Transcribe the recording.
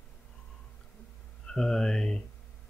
I.